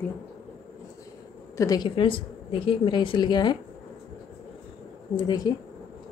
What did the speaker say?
तो देखिए फ्रेंड्स, देखिए मेरा ये सिल गया है, ये देखिए।